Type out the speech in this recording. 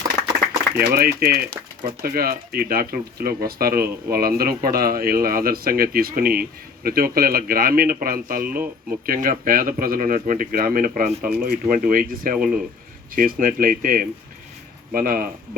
ఎవరైతే కొత్తగా ఈ డాక్టర్ వృత్తిలోకి వస్తారో వాళ్ళందరూ కూడా వీళ్ళని ఆదర్శంగా తీసుకుని ప్రతి ఒక్కరు ఇలా గ్రామీణ ప్రాంతాల్లో, ముఖ్యంగా పేద ప్రజలు ఉన్నటువంటి గ్రామీణ ప్రాంతాల్లో ఇటువంటి వైద్య సేవలు చేసినట్లయితే మన.